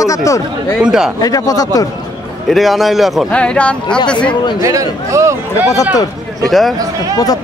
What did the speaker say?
75। কোনটা? এটা 75। এটা আনা হইলো এখন? হ্যাঁ, এটা আনতেছি। এটা 75। এটা 75।